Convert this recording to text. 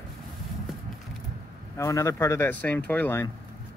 Oh, another part of that same toy line.